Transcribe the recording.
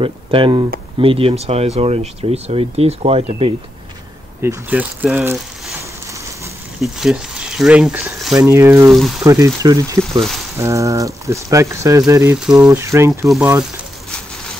10 medium-sized orange trees, so it is quite a bit. It just shrinks when you put it through the chipper. The spec says that it will shrink to about